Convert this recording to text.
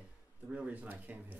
The real reason I came here.